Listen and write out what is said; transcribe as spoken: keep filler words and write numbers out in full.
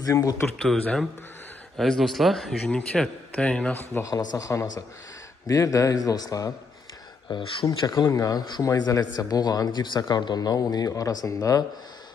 Bo'lib turibdi o'zi ham. Aziz do'stlar, shuning katta yana, xudo xohlasa, xonasi. Bu yerda, aziz do'stlar, шумка qilingan, шумоизоляция bo'lgan gipsokardondan, uning orasida.